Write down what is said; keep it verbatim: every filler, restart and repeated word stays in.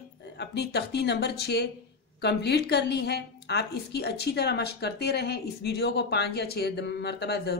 अपनी तख्ती नंबर छः कंप्लीट कर ली है। आप इसकी अच्छी तरह मश्क करते रहें। इस वीडियो को पाँच या छः मरतबा ज़रूर।